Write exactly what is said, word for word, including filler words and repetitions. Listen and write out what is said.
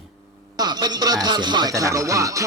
เป็นประธานฝ่ายฆราวาส